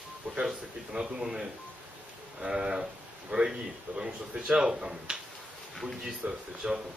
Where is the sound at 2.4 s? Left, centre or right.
Right.